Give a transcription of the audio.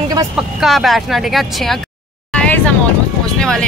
उनके पास पक्का बैठना, ठीक है, अच्छे हैं। गाइस हम ऑलमोस्ट पहुंचने वाले।